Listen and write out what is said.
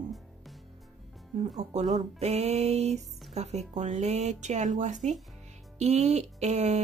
O color beige, café con leche, algo así. Y